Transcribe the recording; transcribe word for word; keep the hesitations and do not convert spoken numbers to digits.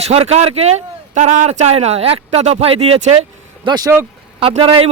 সরকারকে তারা আর চায় না, একটা দফায় দিয়েছে। দর্শক, আপনারা এই।